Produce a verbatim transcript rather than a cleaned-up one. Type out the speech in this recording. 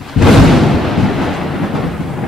(no speech)